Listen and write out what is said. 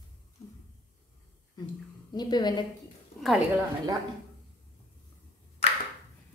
ഇനിയിപ്പോൾ ഇവന്റെ കളികളാണല്ലോ.